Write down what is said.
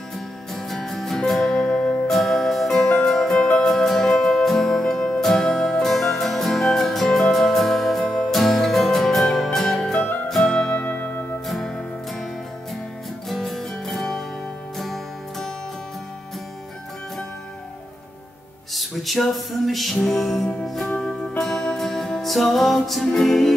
Switch off the machines, talk to me.